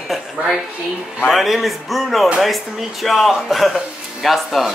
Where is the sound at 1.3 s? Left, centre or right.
Centre.